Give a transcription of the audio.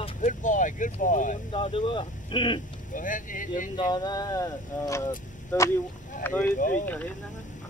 Good boy, good boy. Yiem ndau naaiv, 33 jauv-hlen naaiv.